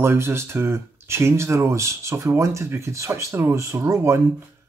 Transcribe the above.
Allows us to change the rows. So if we wanted, we could switch the rows. So row 1